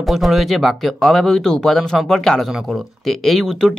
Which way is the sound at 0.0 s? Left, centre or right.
Centre.